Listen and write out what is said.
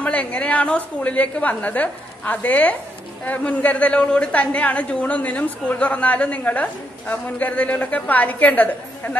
നമ്മൾ എങ്ങനെയാണോ സ്കൂളിലേക്ക് വന്നത് അതേ മുൻകരുതലുകളോട് തന്നെയാണ് ജൂൺ 1-നും സ്കൂൾ തുറന്നാലും നിങ്ങൾ മുൻകരുതലുകളൊക്കെ പാലിക്കേണ്ടത്.